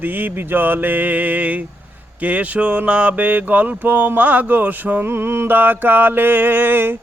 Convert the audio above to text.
দীপ জলে, কে শোনাবে গল্প মাগো সন্ধ্যাকালে।